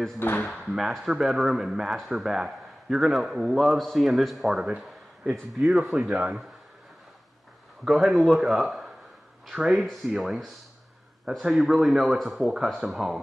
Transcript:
Is the master bedroom and master bath. You're gonna love seeing this part of it. It's beautifully done. Go ahead and look up. Trayed ceilings. That's how you really know it's a full custom home.